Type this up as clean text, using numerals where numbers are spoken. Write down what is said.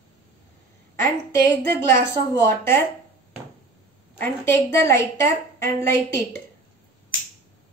And take the glass of water and take the lighter and light it.